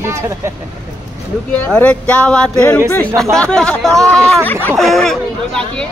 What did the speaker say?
अरे क्या बात है.